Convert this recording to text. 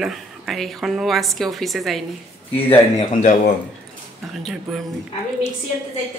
আর এখনও আজকে অফিসে যাইনি। কি যাইনি, এখন যাবো আমি। এখন যাবো আমি। আমি মিক্সি আনতে যাইতে।